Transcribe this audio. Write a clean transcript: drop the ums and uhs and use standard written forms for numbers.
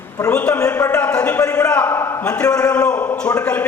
ప్రభుత్వం ఏర్పడ్డ తదుపరి కూడా మంత్రివర్గంలో చోటు.